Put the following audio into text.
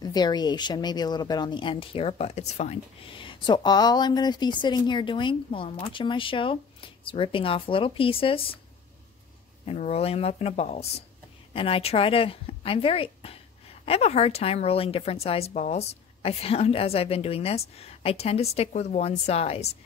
variation, maybe a little bit on the end here, but it's fine. So all I'm going to be sitting here doing while I'm watching my show is ripping off little pieces and rolling them up into balls. And I have a hard time rolling different size balls. I found as I've been doing this, I tend to stick with one size.